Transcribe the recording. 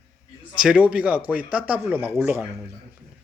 재료비가 거의 따따블로 막 올라가는 거죠.